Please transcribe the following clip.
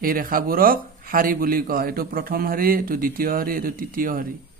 এই ৰেখাবোৰক শাৰী বুলি কোৱা হয়। এইটো প্ৰথম শাৰী, এইটো দ্বিতীয় শাৰী, এইটো তৃতীয় শাৰী।